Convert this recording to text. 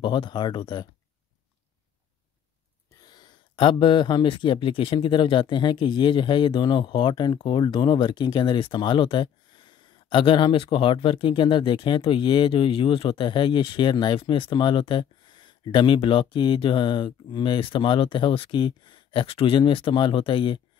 बहुत हार्ड होता है। अब हम इसकी एप्लीकेशन की तरफ जाते हैं कि ये जो है ये दोनों hot and cold दोनों वर्किंग के अंदर इस्तेमाल होता है। अगर हम इसको हॉट वर्किंग के अंदर देखें तो ये जो यूज़ होता है ये शेयर नाइफ में इस्तेमाल होता है, डमी ब्लॉक की जो में इस्तेमाल होता है उसकी एक्सट्रूजन में इस्तेमाल होता है ये।